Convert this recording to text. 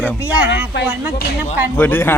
เบียร์หาขวดมากินนำกัน เบิร์ด